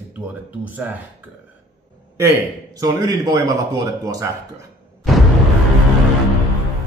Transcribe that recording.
Tuotettua sähköä. Ei, se on ydinvoimalla tuotettua sähköä.